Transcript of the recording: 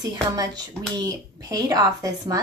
See how much we paid off this month.